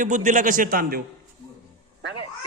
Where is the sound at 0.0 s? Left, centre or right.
Right.